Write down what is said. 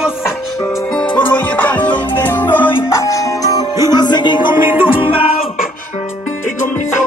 Por hoy estar donde estoy. Y voy a seguir con mi tumbao y con mi.